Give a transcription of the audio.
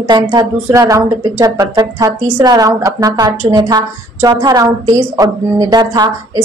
Time था। दूसरा round picture perfect था। तीसरा राउंड अपना कार्ड चुने था। चौथा राउंड तेज और निडर था।